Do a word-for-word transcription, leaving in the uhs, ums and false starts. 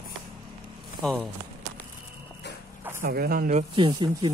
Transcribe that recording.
哦，大家咱都尽心尽。